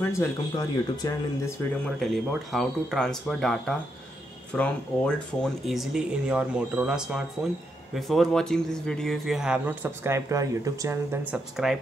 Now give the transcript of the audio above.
Friends, welcome to our YouTube channel. In this video I'm going to tell you about how to transfer data from old phone easily in your Motorola smartphone. Before watching this video, if you have not subscribed to our YouTube channel, then subscribe.